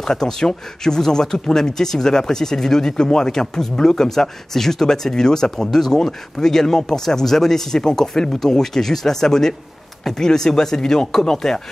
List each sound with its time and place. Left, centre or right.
0.0 s speech: centre